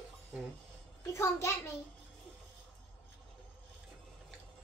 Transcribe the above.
You can't get me.